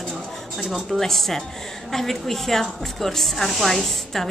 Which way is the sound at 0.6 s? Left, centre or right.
Centre.